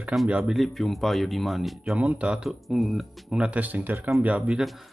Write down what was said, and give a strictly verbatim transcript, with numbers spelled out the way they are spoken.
Intercambiabili più un paio di mani già montato, un, una testa intercambiabile.